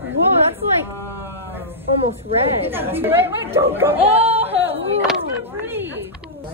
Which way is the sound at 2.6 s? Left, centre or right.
Centre.